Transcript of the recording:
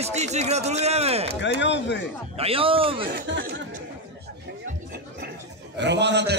Leśniczy, gratulujemy! Gajowy! Gajowy! Romana.